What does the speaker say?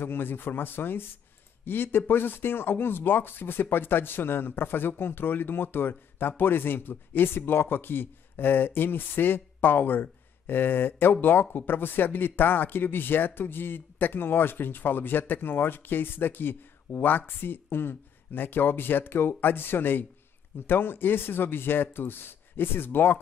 Algumas informações. E depois você tem alguns blocos que você pode estar adicionando para fazer o controle do motor. Tá? Por exemplo, esse bloco aqui, MC Power, é o bloco para você habilitar aquele objeto de tecnológico que a gente fala, objeto tecnológico, que é esse daqui, o Axi 1, né, que é o objeto que eu adicionei. Então, esses objetos, esses blocos,